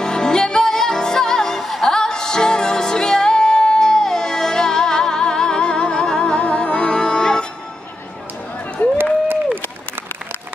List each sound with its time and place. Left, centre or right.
0.0 s music: centre
1.6 s music: centre
1.9 s music: centre
8.8 s crowd: left